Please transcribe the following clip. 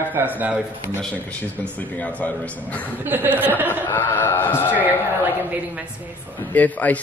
I have to ask Natalie for permission because she's been sleeping outside recently. It's true, you're kind of like invading my space a little. If I